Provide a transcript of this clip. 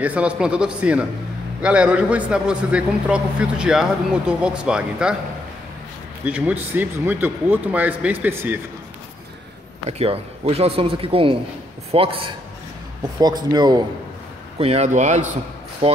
Esse é o nosso plantão da oficina. Galera, hoje eu vou ensinar pra vocês aí como troca o filtro de ar do motor Volkswagen, tá? Vídeo muito simples, muito curto, mas bem específico. Aqui, ó. Hoje nós estamos aqui com o Fox do meu cunhado Alisson.